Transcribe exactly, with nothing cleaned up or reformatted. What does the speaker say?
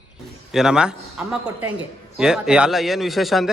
ಏನಮ್ಮ? ಅಮ್ಮ ಕೊಟ್ಟಂಗೆ. ಏ- ಅಲ್ಲ, ಏನು ವಿಶೇಷ ಅಂದೆ?